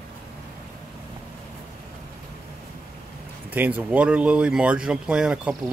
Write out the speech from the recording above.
Contains a water lily, marginal plant, a couple